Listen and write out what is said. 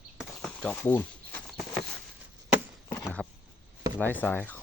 เจาะปูน นะครับ ไร้สาย